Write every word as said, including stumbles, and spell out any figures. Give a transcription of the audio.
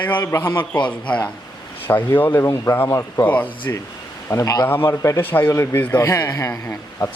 Sahiwal Brahma cross ভাইয়া। শাহিওয়াল এবং ব্রাহ্মার cross. Cross, জি। মানে ব্রাহ্মার পেটে শাহিওয়ালের বীজ দেওয়া। হ্যাঁ হ্যাঁ হ্যাঁ। আচ্ছা।